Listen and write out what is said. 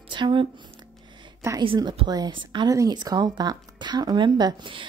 That isn't the place. I don't think it's called that. Can't remember.